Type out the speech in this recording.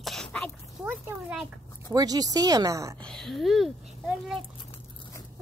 Like, what it was like. Where'd you see him at? It was like.